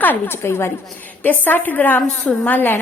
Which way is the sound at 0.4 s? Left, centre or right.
Left.